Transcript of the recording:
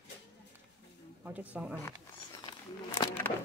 เอาจักสองอัน